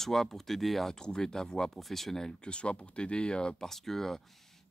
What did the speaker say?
Soit pour t'aider à trouver ta voie professionnelle, que ce soit pour t'aider parce que